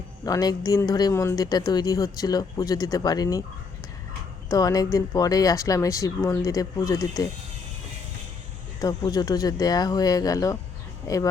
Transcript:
অনেক দিন ধরে মন্দিরটা তৈরি হচ্ছিল, পুজো দিতে পারিনি। তো অনেক দিন পরেই আসলাম এই শিব মন্দিরে পুজো দিতে। তো পুজো টুজো দেয়া হয়ে গেল। এবার।